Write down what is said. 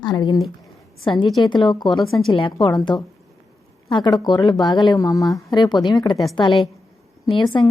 అని అడిగింది. సంధ్య చేతిలో కూరల సంచి లేకపోవడంతో. అక్కడ కూరలు బాగాలేవు మామ, రేపు ఉదయం ఇక్కడ తెస్తాలే. నీరసంగా.